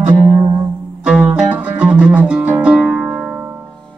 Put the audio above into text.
(no speech)